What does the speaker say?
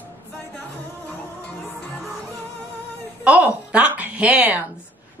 Oh, that hands.